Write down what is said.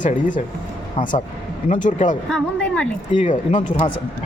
Side, ಈ side. ಹಾಂ, ಸಾಕು. ಇನ್ನೊಂಚೂರು ಕೆಳಗೆ. ಹಾಂ, ಮುಂದೆ ಏನು ಮಾಡಲಿ? ಈಗ ಇನ್ನೊಂಚೂರು. ಹಾಂ ಸರ್.